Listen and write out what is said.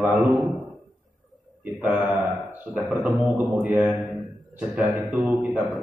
Lalu kita sudah bertemu, kemudian jeda itu kita.